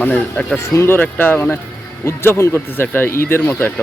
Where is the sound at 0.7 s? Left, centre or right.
Left.